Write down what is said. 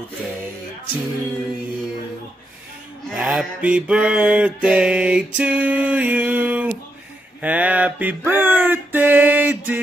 Birthday to you. Happy birthday to you. Happy birthday, dear.